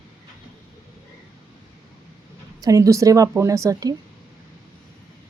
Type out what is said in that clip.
आणि दुसरे वाफवण्यासाठी.